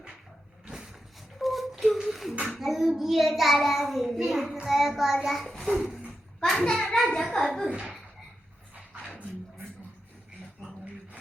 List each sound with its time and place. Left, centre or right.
1.4 s a sound: centre
2.6 s a child's voice: centre
6.6 s a child's voice: centre
7.7 s speech: centre